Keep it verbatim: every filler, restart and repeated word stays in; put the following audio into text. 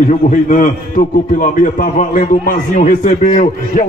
Jogo Reinan tocou pela meia, tá valendo, o Mazinho recebeu. E é o